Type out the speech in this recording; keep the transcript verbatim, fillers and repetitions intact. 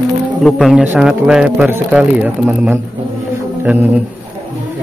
Lubangnya sangat lebar sekali ya teman-teman. Dan.